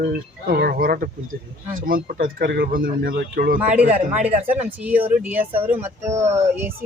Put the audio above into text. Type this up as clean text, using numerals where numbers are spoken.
ಹೋರಾಟಕ್ಕೆ ಕುಂತೀರಿ, ಸಂಬಂಧಪಟ್ಟ ಅಧಿಕಾರಿಗಳು ಬಂದು ನಿಮ್ಮನ್ನೆಲ್ಲ ಕೇಳುವಂತ ಮಾಡಿದ್ದಾರೆ ಸರ್. ನಮ್ಮ CE ಅವರು, DS ಅವರು ಮತ್ತು AC.